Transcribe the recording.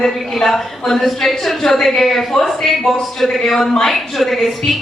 ಇರ್ಲಿಕ್ಕಿಲ್ಲ. ಒಂದು ಸ್ಟ್ರೆಚರ್ ಜೊತೆಗೆ, first aid box ಜೊತೆಗೆ, ಒಂದು ಮೈಕ್ ಜೊತೆಗೆ, ಸ್ಪೀಕರ್.